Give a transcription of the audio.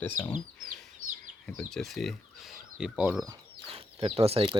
పెట్టేసాము. ఇది వచ్చేసి ఈ పౌడర్ టెట్రాసైక్లిన్.